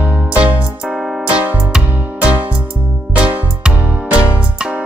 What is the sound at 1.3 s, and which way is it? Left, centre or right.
Music, right.